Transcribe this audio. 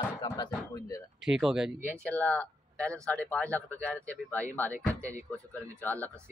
कम पैसे में कोई नहीं दे रहा। ठीक हो गया जी। ये इंशाल्लाह पहले तो 5.5 लाख रुपए कह रहे थे, अभी भाई हमारे कहते हैं जी कोशिश करेंगे 4 लाख 80।